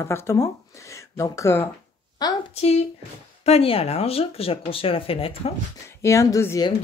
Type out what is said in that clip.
Appartement. Donc, un petit panier à linge que j'ai accroché à la fenêtre et un deuxième.